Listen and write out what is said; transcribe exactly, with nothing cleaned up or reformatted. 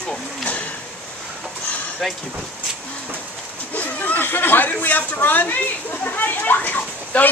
Thank you. Why did we have to run?